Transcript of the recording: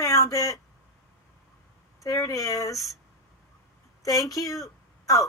Found it. There it is. Thank you. Oh,